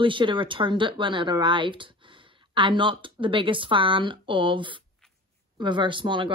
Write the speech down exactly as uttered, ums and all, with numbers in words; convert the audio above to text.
Should have returned it when it arrived. I'm not the biggest fan of reverse monogram.